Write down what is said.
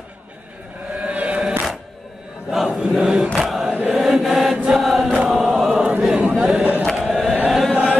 दफन करने चलो बिन्त।